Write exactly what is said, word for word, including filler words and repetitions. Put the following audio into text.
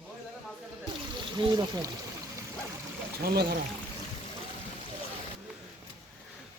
সেই রকম ঝর্ণাধারা।